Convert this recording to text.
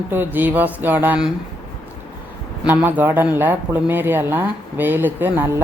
To Jeeva's garden. நம்ம கார்டனில் புளுமேரியாலாம் வெயிலுக்கு நல்லா.